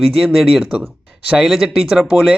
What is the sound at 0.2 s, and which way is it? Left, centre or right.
A man's voice, centre.